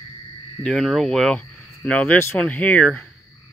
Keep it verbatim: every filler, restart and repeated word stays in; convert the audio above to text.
Doing real well. Now this one here,